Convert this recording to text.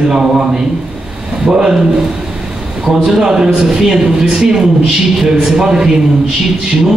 La oameni, bă, conținutul ăla trebuie să fie muncit, trebuie să se vadă că e muncit și nu.